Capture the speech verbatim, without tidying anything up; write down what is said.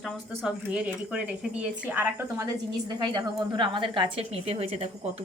সমস্ত সব ধুয়ে রেডি করে রেখে দিয়েছি। আর একটা তোমাদের জিনিস দেখাই, দেখো বন্ধুরা, আমাদের গাছে পেঁপে হয়েছে, দেখো কত।